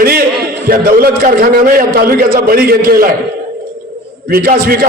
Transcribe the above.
बळी या दौलत कारखान्यानं या तालुक्याचा बळी घेतलेला आहे. विकास विकास.